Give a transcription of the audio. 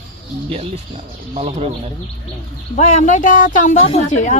42 না, ভালো করে বলেন। ভাই, আমরা এটা চান্দা তুলছি।